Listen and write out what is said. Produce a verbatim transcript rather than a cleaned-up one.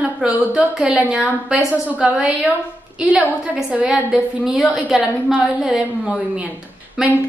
Los productos que le añadan peso a su cabello y le gusta que se vea definido y que a la misma vez le dé movimiento. Me